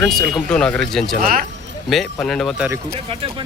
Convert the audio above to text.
Friends, welcome to Nagaraj channel. May 12వ తారీఖు.